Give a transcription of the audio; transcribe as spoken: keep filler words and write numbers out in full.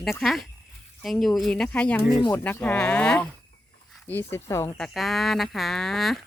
นะคะ ยังอยู่อีกนะคะยังไม่หมดนะคะ ยี่สิบสองตะกร้านะคะ